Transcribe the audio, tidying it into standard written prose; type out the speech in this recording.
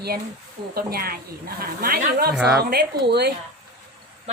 เยียนปู่กับยาอีกนะคะ มาอีกรอบสองได้ปู่เอ้ย